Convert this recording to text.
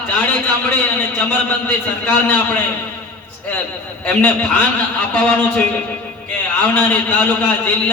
જાડી ચામડી અને ચમરબંધી સરકારને આપણે એમને ભાન અપાવવાનું છે કે આવનારી તાલુકા, જિલ્લા.